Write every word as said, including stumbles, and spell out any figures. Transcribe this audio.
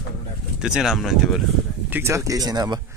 त्यो चाहिँ राम्रो हुन्थ्यो बरु। ठिक छ, केही छैन अब।